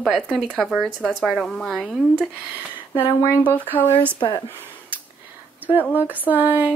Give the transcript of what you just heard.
But it's gonna be covered, so that's why I don't mind that I'm wearing both colors, but that's what it looks like.